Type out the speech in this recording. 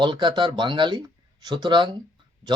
কলকাতার বাঙালি, সুতরাং।